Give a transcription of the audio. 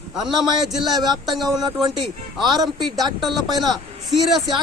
అన్నమయ్య జిల్లా వ్యాప్తంగా ఉన్నటువంటి ఆర్ఎంపీ డాక్టర్ల పైన సీరియస్.